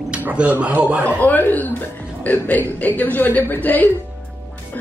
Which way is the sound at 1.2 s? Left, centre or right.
Left.